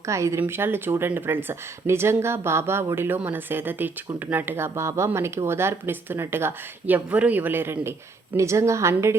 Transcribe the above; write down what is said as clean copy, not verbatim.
5 నిమిషాలు చూడండి ఫ్రెండ్స్. నిజంగా బాబా ఒడిలో మన సేద తీర్చుకుంటున్నట్టుగా, బాబా మనకి ఓదార్పునిస్తున్నట్టుగా ఎవ్వరూ ఇవ్వలేరండి. నిజంగా 100.